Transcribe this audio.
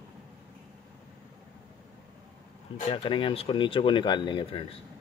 हम क्या करेंगे, हम इसको नीचे को निकाल लेंगे फ्रेंड्स।